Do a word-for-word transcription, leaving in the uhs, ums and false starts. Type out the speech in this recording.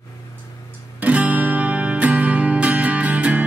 (no speech)